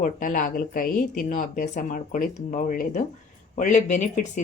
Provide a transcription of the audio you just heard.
ಒಟ್ಟಿನಲ್ಲಿ ಹಾಗಲಕಾಯಿ ತಿನ್ನೋ ಅಭ್ಯಾಸ ಮಾಡ್ಕೊಳ್ಳಿ, ತುಂಬ ಒಳ್ಳೆಯದು, ಒಳ್ಳೆ ಬೆನಿಫಿಟ್ಸ್.